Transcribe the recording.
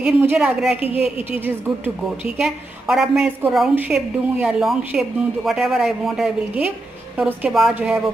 लेकिन मुझे लग रहा है कि ये it is good to go, ठीक है। और अब मैं इसको राउंड शेप दूँ या लॉन्ग शेप दूँ, whatever I want I will give. और उसके बाद जो है वो।